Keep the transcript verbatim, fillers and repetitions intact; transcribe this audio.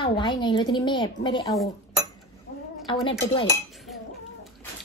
ไว้ไงแล้วทีนี้แม่ไม่ได้เอา เอาอันนั้นไปด้วย